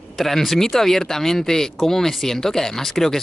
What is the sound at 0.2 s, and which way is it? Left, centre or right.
Speech, centre.